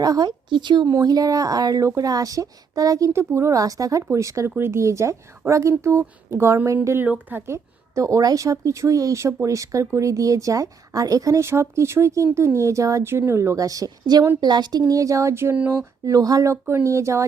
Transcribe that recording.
হয়। কিছু মহিলারা আর লোকরা আসে, তারা কিন্তু পুরো রাস্তাঘাট পরিষ্কার করে দিয়ে যায়। ওরা কিন্তু গভর্নমেন্টের লোক থাকে, তো ওরাই সব কিছুই এইসব পরিষ্কার করে দিয়ে যায়। আর এখানে সব কিছুই কিন্তু নিয়ে যাওয়ার জন্য লোক আসে, যেমন প্লাস্টিক নিয়ে যাওয়ার জন্য, লোহা লক্কর নিয়ে যাওয়ার।